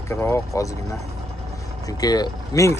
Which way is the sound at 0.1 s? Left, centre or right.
Centre.